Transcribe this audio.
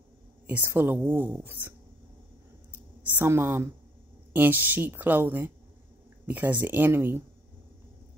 is full of wolves. Some of them in sheep clothing, because the enemy